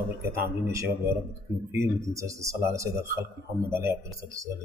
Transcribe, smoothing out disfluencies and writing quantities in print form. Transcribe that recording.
وبركاته. عاملين يا شباب؟ يا رب تكونوا بخير. ما تنساش تصلي على سيد الخلق محمد عليه أفضل الصلاة والسلام.